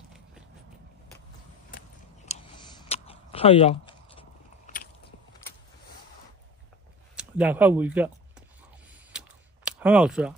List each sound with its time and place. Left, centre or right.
2.2 s typing: centre
7.2 s a sound: centre
9.7 s speech: centre